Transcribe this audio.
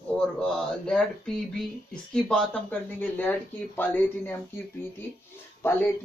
और lead Pb, इसकी बात हम कर लेंगे लेड की, प्लेटिनम की, Pt,